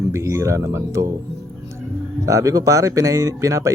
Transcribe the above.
Bihira naman to. Sabi ko pare, pinapa.